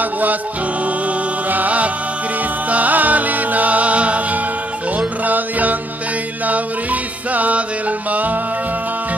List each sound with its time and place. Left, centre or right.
0.0 s music: right